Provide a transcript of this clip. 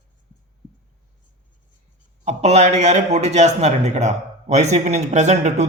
అప్పలనాయుడు గారే పోటీ చేస్తున్నారండి ఇక్కడ వైసీపీ నుంచి. ప్రజెంట్.